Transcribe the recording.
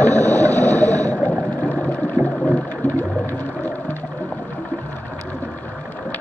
(no speech)